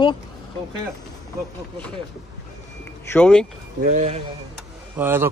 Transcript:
Come here. Look, look, look here. Showing. Yeah.